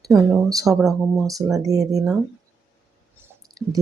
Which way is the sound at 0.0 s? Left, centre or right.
Centre.